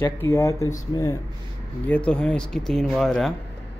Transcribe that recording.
Check किया है तो इसमें ये तो है, इसकी 3 वायर है।